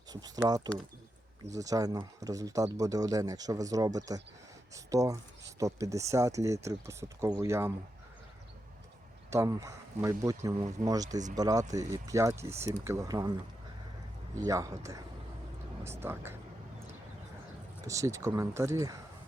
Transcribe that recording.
Субстрату, звичайно, результат буде один. Якщо ви зробите 100-150 літрів посадкову яму, там в майбутньому зможете збирати і 5, і 7 кілограмів ягоди. Ось так. Пишіть коментарі.